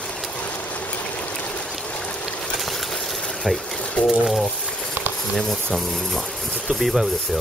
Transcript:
はい。おー、根本さん、ずっと B5 ですよ。